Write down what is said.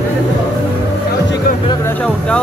Chao chicos, espero que les haya gustado.